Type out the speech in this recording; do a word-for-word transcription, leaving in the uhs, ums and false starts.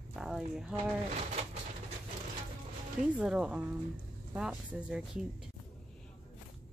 Follow your heart. These little um boxes are cute.